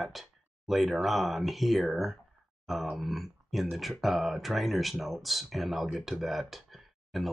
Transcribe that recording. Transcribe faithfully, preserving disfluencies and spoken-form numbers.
Later on here um, in the uh, trainer's notes, and I'll get to that in a